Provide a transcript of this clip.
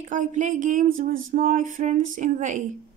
I play games with my friends in the إيه.